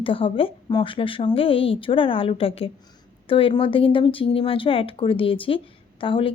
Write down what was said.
হবে মশলার সঙ্গে এই ইঁচড় আর আলুটাকে। তো এর মধ্যে কিন্তু আমি চিংড়ি মাছও অ্যাড করে দিয়েছি, তাহলে।